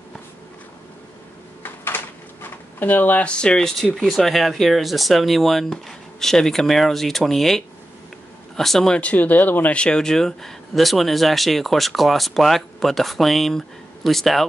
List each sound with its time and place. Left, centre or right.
2.8 s speech: left; by 8.9 s centre
8.9 s speech: left; by 14.5 s centre